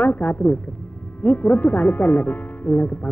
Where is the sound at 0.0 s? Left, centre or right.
Left.